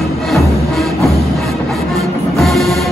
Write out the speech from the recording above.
(no speech)